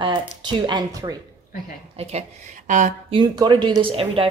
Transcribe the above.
2 and 3. Okay. Okay. You've got to do this every day.